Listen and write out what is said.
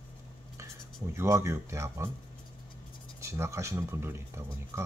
뭐 유아교육대학원 진학하시는 분들이 있다 보니까.